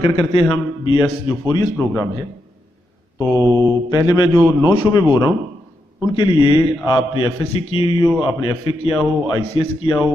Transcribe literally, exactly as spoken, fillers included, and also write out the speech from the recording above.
जिक्र करते हैं हम बी एस जो four years programme है, तो पहले मैं जो नौ शोबे बोल रहा हूँ उनके लिए आपने F S C की हुई हो, आपने एफ ए किया हो, आई सी एस किया हो।